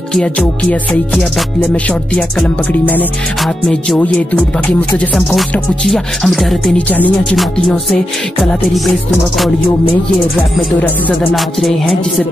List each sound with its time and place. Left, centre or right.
2.8 s music: left
4.6 s music: left
5.9 s music: centre